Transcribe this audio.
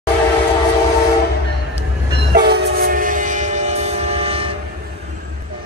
(no speech)